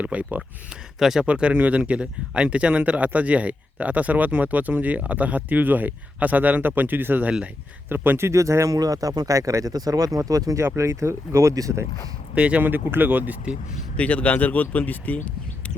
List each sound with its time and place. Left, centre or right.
0.0 s speech: right
0.9 s speech: centre
1.3 s speech: centre; by 8.3 s right
8.3 s speech: right
10.6 s speech: right
12.3 s speech: right
13.9 s speech: left